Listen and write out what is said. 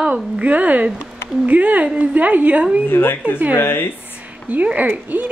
Oh, good. Good. Is that yummy? You like this rice? You are eating.